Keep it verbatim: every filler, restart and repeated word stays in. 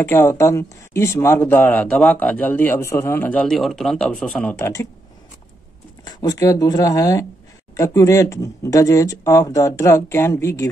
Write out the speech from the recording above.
क्या होता है, इस मार्ग द्वारा दवा का जल्दी अवशोषण, जल्दी और तुरंत अवशोषण होता है, ठीक। उसके बाद दूसरा है accurate dosage of the drug can be given.